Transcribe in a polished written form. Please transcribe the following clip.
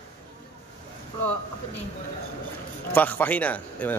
Apa ni? Fahina.